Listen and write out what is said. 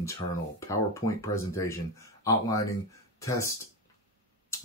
Internal PowerPoint presentation outlining test